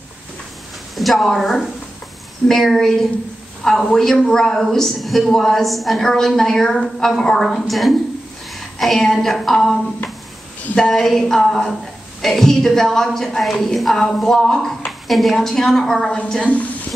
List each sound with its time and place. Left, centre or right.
0.9 s a woman's voice: centre
10.8 s a woman's voice: centre
16.3 s a woman's voice: centre